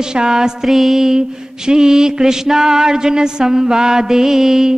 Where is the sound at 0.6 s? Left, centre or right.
Centre.